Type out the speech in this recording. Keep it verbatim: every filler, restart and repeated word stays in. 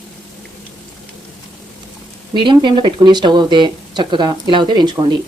Medium ఫ్లేమ్లో పెట్టుకుని stove అయితే చక్కగా ఇలా అయితే వేయించుకోండి.